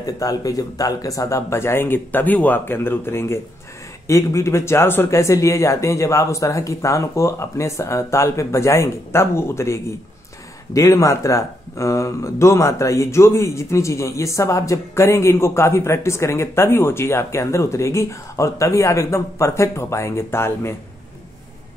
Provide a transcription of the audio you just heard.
ताल पे, जब ताल के साथ आप बजाएंगे तभी वो आपके अंदर उतरेंगे। एक बीट में चार स्वर कैसे लिए जाते हैं, जब आप उस तरह की तान को अपने ताल पे बजाएंगे तब वो उतरेगी। डेढ़ मात्रा, दो मात्रा, ये जो भी जितनी चीजें, ये सब आप जब करेंगे, इनको काफी प्रैक्टिस करेंगे, तभी वो चीज आपके अंदर उतरेगी और तभी आप एकदम परफेक्ट हो पाएंगे ताल में।